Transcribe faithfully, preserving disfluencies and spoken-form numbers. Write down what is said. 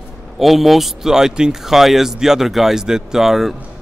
Almost, I think, high as the other guys that are.